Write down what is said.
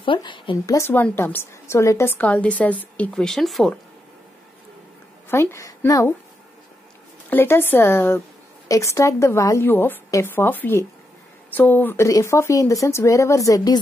For n plus 1 terms. So let us call this as equation 4. Fine. Now let us extract the value of f of a. So f of a in the sense wherever z is